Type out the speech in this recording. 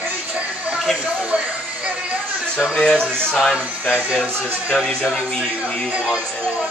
I came in third. Somebody has a sign back there that says WWE, we want